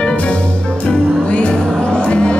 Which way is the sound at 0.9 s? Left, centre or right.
Centre.